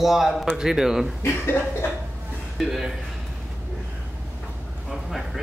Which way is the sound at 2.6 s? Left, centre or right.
Centre.